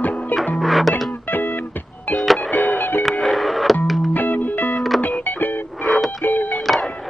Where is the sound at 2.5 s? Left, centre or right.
Left.